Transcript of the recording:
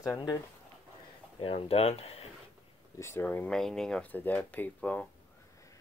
Ended, and I'm done. This is the remaining of the dead people.